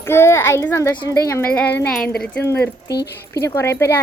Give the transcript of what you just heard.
അതിൽ സന്തോഷമുണ്ട്. നമ്മളെല്ലാവരും നിയന്ത്രിച്ച് നിർത്തി. പിന്നെ കുറേ പേര്.